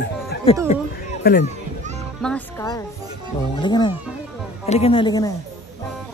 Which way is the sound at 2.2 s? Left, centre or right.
Centre.